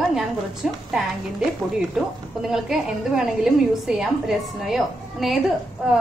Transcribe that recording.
ഞാൻ കുറച്ച് ടാങ്കിന്റെ പൊടി ഇട്ടു. അപ്പോൾ നിങ്ങൾക്ക് എന്ത് വേണമെങ്കിലും യൂസ് ചെയ്യാം, രസ്നയോ അങ്ങനെ ഏത്